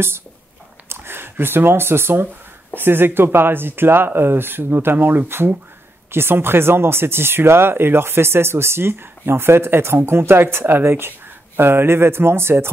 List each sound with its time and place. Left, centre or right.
0.8 s speech: right